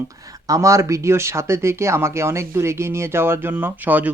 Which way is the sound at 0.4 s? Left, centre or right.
Right.